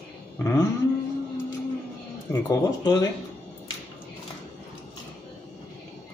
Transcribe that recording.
Ficou gostoso, hein?